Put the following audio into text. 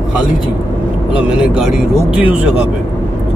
खाली थी, मतलब मैंने गाड़ी रोक दी उस जगह पे।